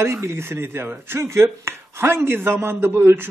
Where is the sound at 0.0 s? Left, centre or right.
Right.